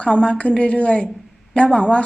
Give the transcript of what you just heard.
เขามากขึ้นเรื่อยๆ และหวังว่า